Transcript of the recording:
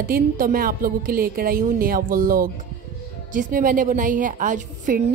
दिन। तो मैं आप लोगों के लेकर आई हूँ नया व्लॉग, जिसमें मैंने बनाई है आज फिरनी।